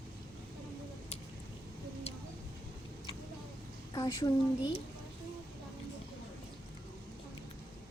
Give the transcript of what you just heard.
Kasundi.